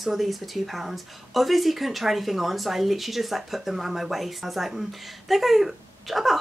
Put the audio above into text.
Saw these for £2. Obviously couldn't try anything on, so I literally just like put them around my waist. I was like, they go about